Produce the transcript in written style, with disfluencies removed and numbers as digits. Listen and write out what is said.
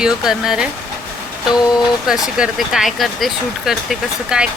Video करणार आहे. तो कशी करते, काय करते, शूट करते, कसं काय.